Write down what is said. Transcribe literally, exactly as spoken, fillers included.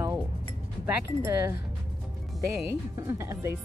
Back in the day, as they